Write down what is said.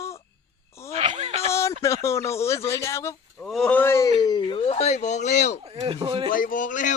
โอ้ no no no โอ้ยสวยงามครับ โอ้ย โอ้ย บอกแล้ว โอ้ย บอกแล้ว